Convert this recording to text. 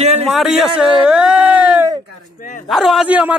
মাৰি আছে। আৰু আজি আমাৰ।